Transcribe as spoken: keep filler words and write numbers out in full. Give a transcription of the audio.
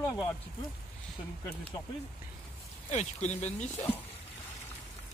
On va voir un petit peu si ça nous cache des surprises. Eh mais tu connais Ben Misser.